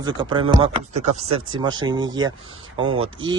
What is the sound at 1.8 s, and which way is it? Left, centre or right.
Speech, centre.